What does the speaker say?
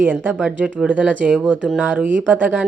ఎంత బడ్జెట్ విడుదల చేయబోతున్నారు? ఈ పథకాన్ని.